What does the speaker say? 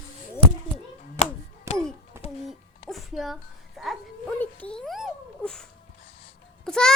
Uy, uy, uy, uf ya. Saat 12. Uf. Bu saat.